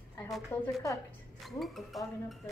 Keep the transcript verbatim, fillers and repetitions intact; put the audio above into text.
I hope those are cooked. Ooh, we're fogging up the